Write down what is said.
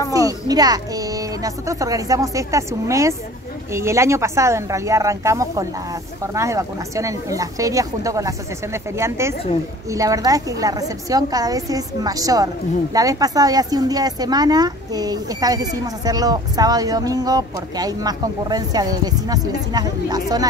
Sí, mira, nosotros organizamos esta hace un mes y el año pasado en realidad arrancamos con las jornadas de vacunación en la feria junto con la Asociación de Feriantes. Sí. Y la verdad es que la recepción cada vez es mayor. La vez pasada había sido un día de semana, esta vez decidimos hacerlo sábado y domingo porque hay más concurrencia de vecinos y vecinas de la zona.